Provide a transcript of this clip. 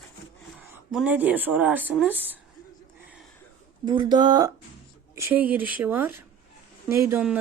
Bu ne diye sorarsınız. Burada şey girişi var. Neydi onun?